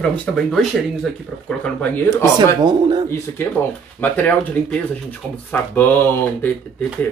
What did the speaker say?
Compramos também dois cheirinhos aqui pra colocar no banheiro. Isso é bom, né? Isso aqui é bom. Material de limpeza, gente, como sabão,